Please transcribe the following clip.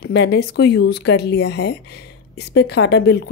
मैंने इसको यूज़ कर लिया है। इस पर खाना बिल्कुल।